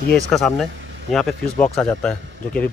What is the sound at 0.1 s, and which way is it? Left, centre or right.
Speech, centre.